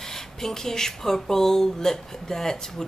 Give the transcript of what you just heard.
Pinkish purple lip that would